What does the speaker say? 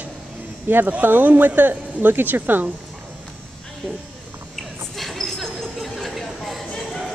You have a phone with the, look at your phone. Okay.